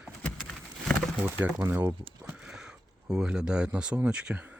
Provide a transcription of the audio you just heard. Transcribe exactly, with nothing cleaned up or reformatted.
От як вони об- виглядають на сонечки.